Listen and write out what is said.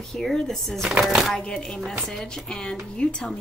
Here, this is where I get a message and you tell me.